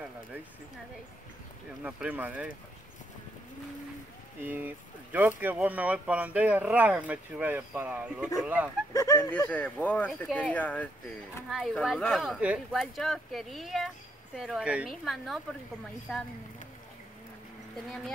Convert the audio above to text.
La Daisy. La Daisy. Es una prima de ella. Y yo que vos me voy para donde ella, raje me chivé para el otro lado. ¿Quién dice? Vos te querías Ajá, igual yo quería, pero a la misma no, porque como ahí estaba mi mamá, tenía miedo.